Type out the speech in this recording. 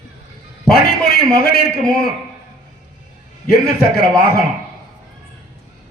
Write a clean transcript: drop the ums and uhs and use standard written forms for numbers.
பணிபுரியும் மகளிருக்கு 3 இரு சக்கர வாகனம்.